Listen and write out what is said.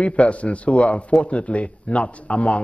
Three persons who are unfortunately not among.